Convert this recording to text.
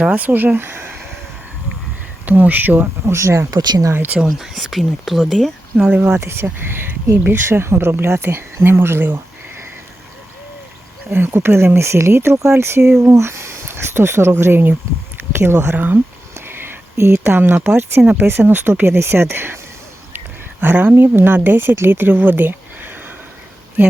Раз уже, тому що вже починаються, он, спінуть плоди наливатися, і більше обробляти неможливо. Купили ми селітру кальцієву 140 гривень кілограм. І там на пачці написано 150 грамів на 10 літрів води. Я